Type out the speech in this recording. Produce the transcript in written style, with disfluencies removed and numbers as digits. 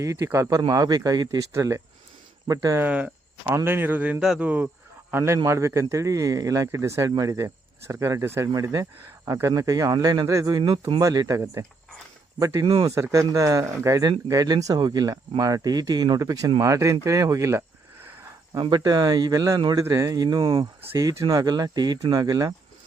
CET call form ಆಗಬೇಕಾಗಿತ್ತು ಇಷ್ಟರಲ್ಲೇ. But online ಇರೋದ್ರಿಂದ ಅದು ಆನ್ಲೈನ್ ಮಾಡಬೇಕಂತೇಳಿ ಇಲಾಖೆ ಡಿಸೈಡ್ ಮಾಡಿದೆ, ಸರ್ಕಾರ ಡಿಸೈಡ್ ಮಾಡಿದೆ. ಆ ಕಾರಣಕ್ಕಾಗಿ ಆನ್ಲೈನ್ ಅಂದರೆ ಇದು ಇನ್ನೂ ತುಂಬ ಲೇಟ್ ಆಗುತ್ತೆ. ಬಟ್ ಇನ್ನೂ ಸರ್ಕಾರದಿಂದ ಗೈಡ್ಲೈನ್ಸ್ ಹೋಗಿಲ್ಲ, TET notification ಮಾಡಿರಿ ಅಂತೇಳಿ ಹೋಗಿಲ್ಲ. ಬಟ್ ಇವೆಲ್ಲ ನೋಡಿದರೆ ಇನ್ನೂ CETನೂ ಆಗಲ್ಲ, TETನೂ ಆಗಲ್ಲ.